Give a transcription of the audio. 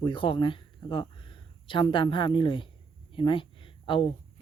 ปุ๋ยคอกนะ แล้วก็ ชำตามภาพนี้เลย เห็นไหมเอา